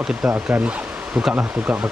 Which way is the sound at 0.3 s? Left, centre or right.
Right.